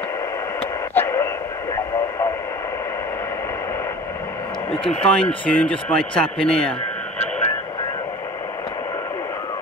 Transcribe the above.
We can fine tune just by tapping here.